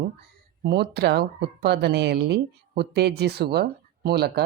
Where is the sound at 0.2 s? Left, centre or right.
Right.